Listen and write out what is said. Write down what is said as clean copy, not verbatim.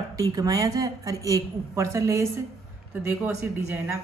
पट्टी के माया छे और एक ऊपर से लेस। तो देखो ऐसी डिजाइन।